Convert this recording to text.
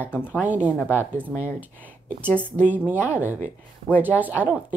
Complaining about this marriage, just leave me out of it. Well, Josh, I don't think.